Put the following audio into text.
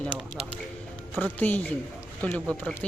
Да. Протеїн. Хто любить протеїн?